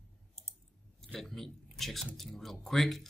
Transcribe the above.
Let me check something real quick.